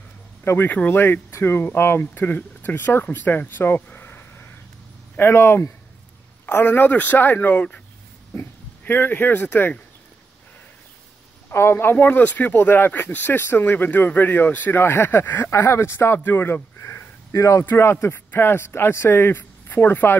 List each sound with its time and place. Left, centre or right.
0.4 s a man's voice: left
1.0 s a man's voice: left
11.5 s speech: left
17.6 s speech: left